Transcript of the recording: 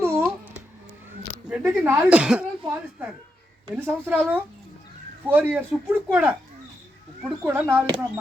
బిడ్డకి 4 సంవత్సరాలు పాలిస్తారు. ఎన్ని సంవత్సరాలు? 4 years. ఇప్పుడు కూడా 4.